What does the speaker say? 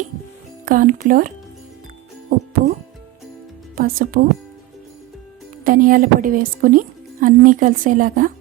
Cornflour, ఉప్పు, పసుపు, ధనియాల పొడి వేసుకుని అన్నీ కలిసేలాగా.